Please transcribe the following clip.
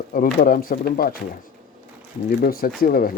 Розберемося, будемо бачити. Ніби все ціле виглядає.